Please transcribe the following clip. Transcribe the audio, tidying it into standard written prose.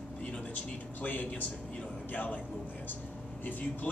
You know, that you need to play against a guy like Lopez. If you play